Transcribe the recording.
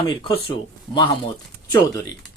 Amir Khasru Mahmud Chowdhury.